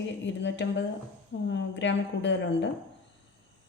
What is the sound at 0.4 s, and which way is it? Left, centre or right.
A woman's voice, left.